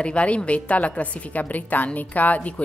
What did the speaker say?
Arrivare in vetta alla classifica britannica di quel